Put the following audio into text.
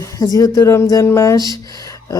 যেহেতু রমজান মাস,